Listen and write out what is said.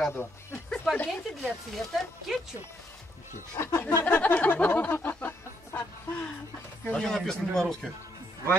Спагетти для цвета кетчуп. А что написано по-русски?